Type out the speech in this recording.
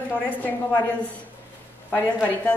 Flores, tengo varias varitas.